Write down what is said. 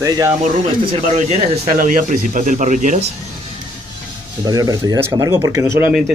Entonces ya vamos rumbo, este es el barrio Lleras, esta es la vía principal del barrio Lleras, el barrio Alberto Lleras Camargo, porque no solamente